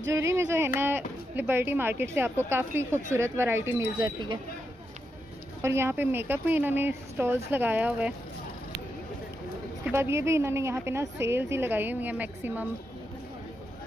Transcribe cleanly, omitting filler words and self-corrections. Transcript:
Jewellery में जो है ना लिबर्टी मार्केट से आपको काफ़ी खूबसूरत वैरायटी मिल जाती है। और यहाँ पे मेकअप में इन्होंने स्टॉल्स लगाया हुआ है। उसके बाद ये भी इन्होंने यहाँ पे ना सेल्स ही लगाई हुई हैं मैक्सिमम।